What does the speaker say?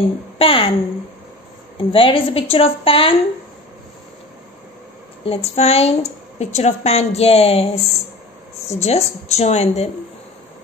Pan. And where is the picture of pan? Let's find picture of pan. Yes. So just join them.